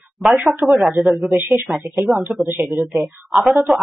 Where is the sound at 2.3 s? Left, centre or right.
Centre.